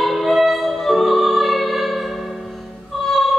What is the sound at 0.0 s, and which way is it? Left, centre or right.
Music, centre.